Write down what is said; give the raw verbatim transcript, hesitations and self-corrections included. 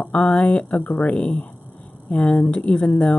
I agree. And even though